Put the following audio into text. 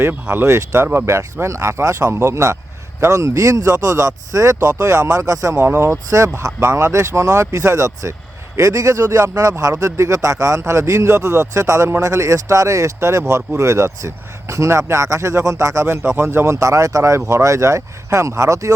ভালো স্টার বা ব্যাটসম্যান আসা সম্ভব না। কারণ দিন যত যাচ্ছে ততই আমার কাছে মনে হচ্ছে বাংলাদেশ মনে হয় পিছায় যাচ্ছে। এদিকে যদি আপনারা ভারতের দিকে তাকান তাহলে দিন যত যাচ্ছে তাদের মনে হয় খালি স্টারে স্টারে ভরপুর হয়ে যাচ্ছে। মানে আপনি আকাশে যখন তাকাবেন তখন যেমন তারায় তারায় ভরায় যায়, হ্যাঁ, ভারতীয়।